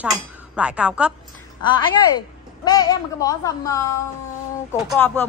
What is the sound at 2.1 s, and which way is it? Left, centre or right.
A woman's voice, centre.